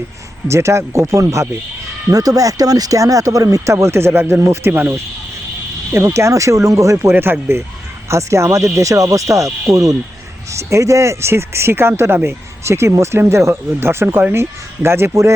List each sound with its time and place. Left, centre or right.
0.4 s speech: right
2.1 s speech: right
7.0 s speech: right
8.1 s speech: right